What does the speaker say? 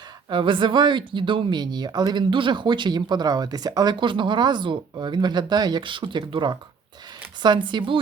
Визивають недоуміння, але він дуже хоче їм понравитися. Але кожного разу він виглядає як шут, як дурак. Санкції будуть.